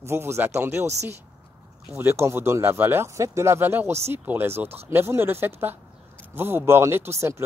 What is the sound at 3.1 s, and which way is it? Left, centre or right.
Speech, right.